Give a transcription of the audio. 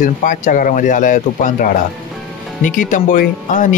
5च्या घरामध्ये झाला आहे तुफान राडा. निकी तंबोळी आणि.